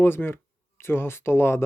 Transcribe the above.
Розмір цього стола.